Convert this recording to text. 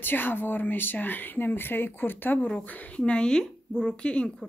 Чи ҳавор меша. Ина михе курта, брюк, инаи брюки ин.